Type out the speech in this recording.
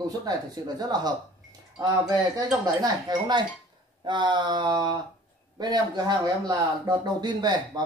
Công suất này thực sự là rất là hợp. Về cái dòng đẩy này ngày hôm nay bên em cửa hàng của em là đợt đầu tiên về và.